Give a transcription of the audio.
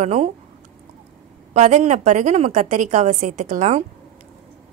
வதங்கின பிறகு நம்ம கத்தரிக்காவை சேர்த்துக்கலாம்.